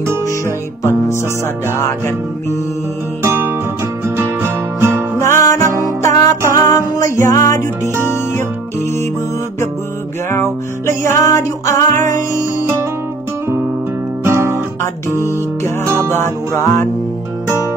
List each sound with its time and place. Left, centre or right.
1.8 s music: left
3.2 s music: right
5.2 s music: left
8.0 s music: left
10.3 s music: left
14.2 s guitar: right
15.2 s music: left